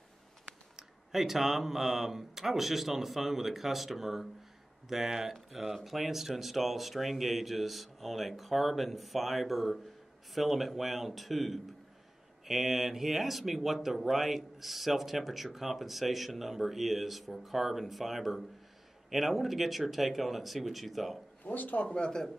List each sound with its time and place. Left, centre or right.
0.7 s speech: centre
21.5 s speech: left
21.8 s speech: centre